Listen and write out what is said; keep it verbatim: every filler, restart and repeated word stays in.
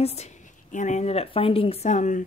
And I ended up finding some.